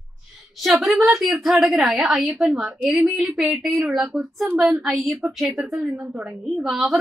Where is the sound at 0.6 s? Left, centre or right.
Centre.